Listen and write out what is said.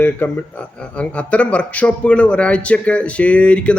അത്തരം വർക്ക്ഷോപ്പുകൾ ഒരാഴ്ചയൊക്കെ ശരിക്കും.